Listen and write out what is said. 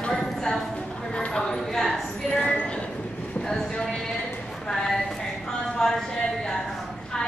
North and South River. Oh, we got a spinner that was donated by Perry Ponds Watershed. We got